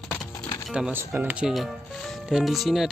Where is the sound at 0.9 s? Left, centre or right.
Right.